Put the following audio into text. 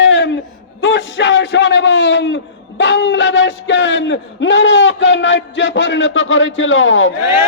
দুঃশাসন এবং বাংলাদেশকে নরক রাজ্যে পরিণত করেছিল।